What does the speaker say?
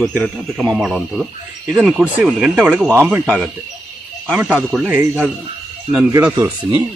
ಗೊತ್ತಿರುತ್ತೆ, ಅದು ಕಮ್ಮ ಮಾಡುವಂಥದ್ದು. ಇದನ್ನು ಕುಡಿಸಿ ಒಂದು ಗಂಟೆ ಒಳಗೆ ವಾಮಿಟ್ ಆಗುತ್ತೆ. ವಾಮಿಟ್ ಆದ ಕೂಡಲೇ ಈಗ ನನ್ನ ಗಿಡ ತೋರಿಸ್ತೀನಿ.